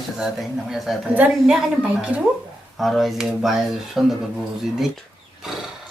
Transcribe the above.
জানি না আমি বাইকিরু। আর ওই যে বাইরে সন্দেহ করবো যদি দেখ।